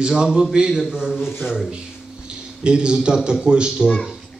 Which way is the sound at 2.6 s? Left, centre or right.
Centre.